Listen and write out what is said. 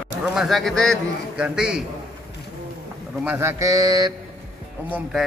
Rumah sakitnya diganti. Rumah sakit umum daerah.